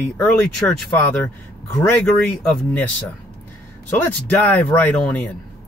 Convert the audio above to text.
The early church father, Gregory of Nyssa. So let's dive right on in.